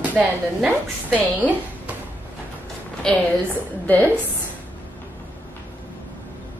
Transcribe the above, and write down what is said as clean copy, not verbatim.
Then the next thing is this.